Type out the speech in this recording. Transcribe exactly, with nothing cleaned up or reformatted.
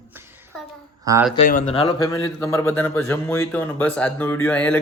હા, કઈ વાંધો નહીં. હાલો ફેમિલી, તો તમારા બધાને પર જમવું હોય તો અને બસ આજનો વિડીયો અહીંયા.